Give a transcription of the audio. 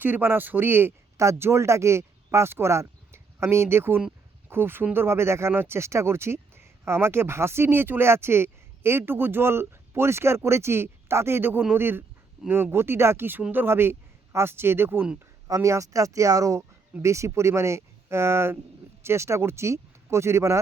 কচুরিপানা সরিয়ে তার জলটাকে পাস করার। আমি দেখুন খুব সুন্দরভাবে দেখানোর চেষ্টা করছি। আমাকে ভাসিয়ে নিয়ে চলে যাচ্ছে। এইটুকু জল পরিষ্কার করেছি, তাতেই দেখুন নদীর গতিটা কি সুন্দরভাবে আসছে। দেখুন আমি আস্তে আস্তে আরও বেশি পরিমাণে চেষ্টা করছি কচুরিপানার।